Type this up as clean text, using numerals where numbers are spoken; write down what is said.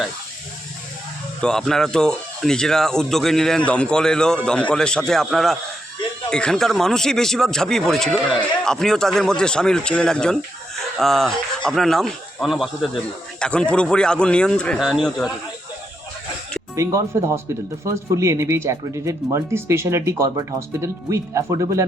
তো আপনারা তো নিজেরা উদ্যোগে নিলেন, দমকল এলো, দমকলের সাথে আপনারা এখানকার মানুষই বেশিরভাগ ঝাঁপিয়ে পড়েছিল, আপনিও তাদের মধ্যে সামিল ছিলেন একজন। আপনার নাম? আমার নাম বাসুদেব দেবনাথ। এখন পুরোপুরি আগুন নিয়ন্ত্রণে? হ্যাঁ, নিয়ন্ত্রণ আছে। Bengal Faith Hospital, the first fully NABH accredited multi-speciality corporate hospital with affordable and